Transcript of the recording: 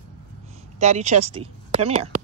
Daddy Chesty, come here.